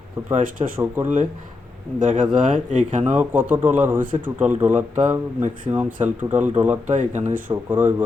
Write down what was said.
তো প্রাইসটা শো করলে দেখা যায় এইখানেও কত ডলার হয়েছে, টোটাল ডলারটা, maximum sell total ডলারটা এখানে শো করা হইব।